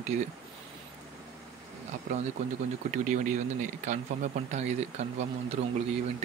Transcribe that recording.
இது. அப்புறம் வந்து கொஞ்சம் கொஞ்சம் குட்டி குட்டி ஈவெண்ட். இது வந்து கன்ஃபார்மே பண்ணிட்டாங்க. இது கன்ஃபார்ம் வந்துடும் உங்களுக்கு ஈவெண்ட்டு.